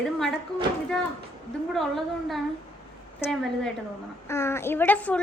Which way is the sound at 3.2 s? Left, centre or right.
Centre.